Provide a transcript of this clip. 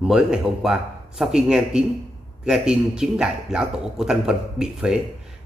Mới ngày hôm qua, sau khi nghe tin chín đại lão tổ của Thanh Vân bị phế,